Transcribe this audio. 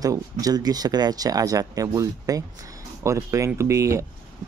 तो जल्दी स्क्रैच आ जाते हैं बुल पे और पेंट भी।